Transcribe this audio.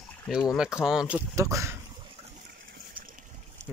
Ýuw mekan tutduk.